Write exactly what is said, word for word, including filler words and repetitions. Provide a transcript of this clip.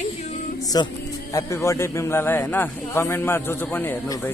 So happy birthday बिमलालाई होइन। कमेन्टमा जो जो पनि हेर्नु हुँदैछ।